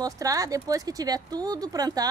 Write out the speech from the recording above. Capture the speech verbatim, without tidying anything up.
Mostrar depois que tiver tudo plantado.